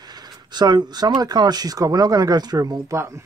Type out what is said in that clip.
So some of the cards she's got, we're not going to go through them all, but